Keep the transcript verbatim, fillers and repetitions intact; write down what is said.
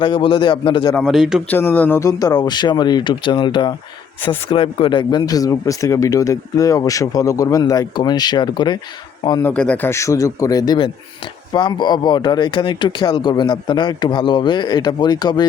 আগে বলে দিই, আপনারা যারা আমার ইউটিউব চ্যানেলে নতুন, তারা অবশ্যই আমার ইউটিউব চ্যানেলটা সাবস্ক্রাইব করে রাখবেন। ফেসবুক পেজ থেকে ভিডিও দেখলে অবশ্যই ফলো করবেন, like, comment, share করে অন্যকে দেখার সুযোগ করে দিবেন। Pump of water, এখানে একটু খেয়াল করবেন আপনারা একটু ভালোভাবে, এটা পরীক্ষা হবে।